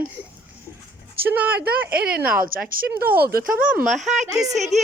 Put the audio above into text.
Çınar da Eren alacak. Şimdi oldu, tamam mı? Herkes hediye.